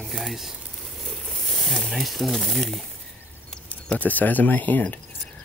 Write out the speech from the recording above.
Guys, what a nice little beauty. About the size of my hand.